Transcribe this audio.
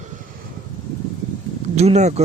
Junagadh.